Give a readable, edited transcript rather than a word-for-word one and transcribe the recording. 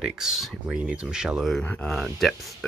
Where you need some shallow depth.